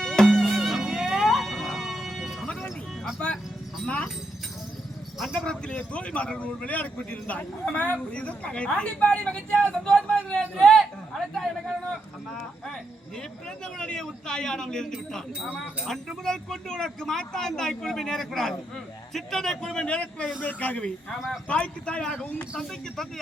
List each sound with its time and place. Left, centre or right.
0.0 s music: centre
0.6 s music: centre
1.3 s music: centre
3.8 s speech: centre
5.5 s speech: centre
13.7 s speech: centre
22.0 s speech: centre